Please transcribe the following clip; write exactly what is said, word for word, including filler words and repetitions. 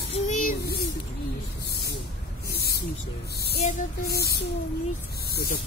Вот, видишь, слушай. Это Это.